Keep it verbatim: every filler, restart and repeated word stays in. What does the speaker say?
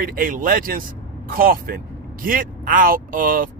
A legend's coffin. Get out of